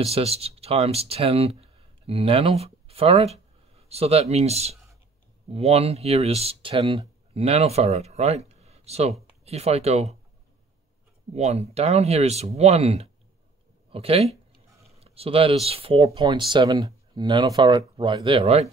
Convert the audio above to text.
It says times 10 nanofarad. So that means 1 here is 10 nanofarad, right? So if I go 1 down, here is 1, okay? So that is 4.7 nanofarad right there, right?